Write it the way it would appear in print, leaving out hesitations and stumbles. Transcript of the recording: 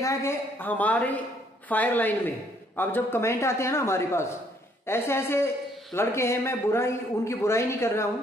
है कि हमारी फायर लाइन में अब जब कमेंट आते हैं ना हमारे पास, ऐसे ऐसे लड़के हैं, मैं उनकी बुराई नहीं कर रहा हूं।